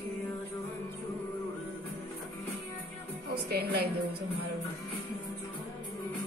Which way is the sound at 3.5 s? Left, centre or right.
Right.